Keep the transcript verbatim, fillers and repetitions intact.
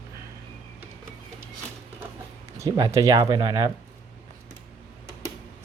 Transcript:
คลิปอาจจะยาวไปหน่อยนะครับ